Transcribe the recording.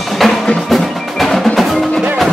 (no speech)